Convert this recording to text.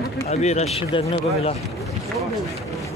अभी रश देखने को मिला।